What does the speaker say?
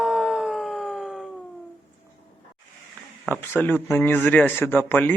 Абсолютно не зря сюда полез.